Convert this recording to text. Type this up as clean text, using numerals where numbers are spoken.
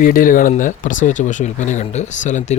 വീഡിയോയിൽ കാണുന്ന പ്രസവിച്ച പശു വിൽപ്പനയുണ്ട്. സ്ഥലം.